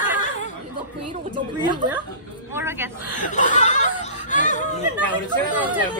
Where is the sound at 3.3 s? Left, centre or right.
Left.